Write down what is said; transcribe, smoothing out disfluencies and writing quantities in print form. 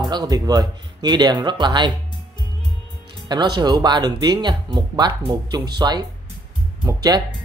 Rất là tuyệt vời, nghi đèn rất là hay. Em nó sở hữu 3 đường tiếng nha, một bass, một trung xoáy, một chép.